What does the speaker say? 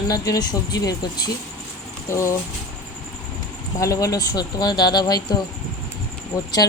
রান্নার জন্য সবজি বের করছি। তো ভালো ভালো তোমার দাদা ভাই তো গোচ্ছার।